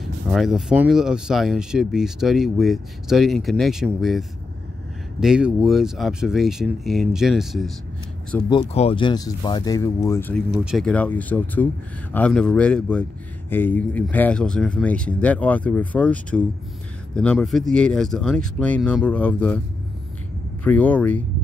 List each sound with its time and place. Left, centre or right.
0.3 s speech: centre
8.5 s speech: centre
20.6 s speech: centre